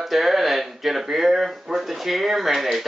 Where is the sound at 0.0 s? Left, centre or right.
Centre.